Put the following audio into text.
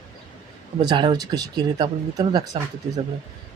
मग झाडावरची कशी केली तर आपण मित्रांनो सांगतो ते सगळं.